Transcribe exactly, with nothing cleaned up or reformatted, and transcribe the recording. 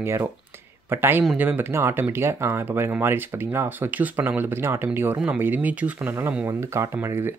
Aero. இப்போ time முடிஞ்சமே பார்த்தீங்கன்னா ஆட்டோமேட்டிக்காக இப்போ பாருங்கள் மாறிடுச்சு பார்த்தீங்களா. ஸோ சூஸ் பண்ணவங்களுக்கு பார்த்தீங்கன்னா ஆட்டோமேட்டிக்காக வரும். நம்ம எதுவுமே சூஸ் பண்ணனால நம்ம வந்து காட்ட மாட்டேங்குது.